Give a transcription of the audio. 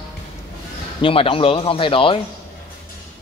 Nhưng mà trọng lượng nó không thay đổi.